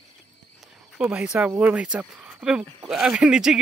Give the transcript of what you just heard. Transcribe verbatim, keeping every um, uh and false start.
ओ भाई साहब, ओ भाई साहब, अबे अबे नीचे।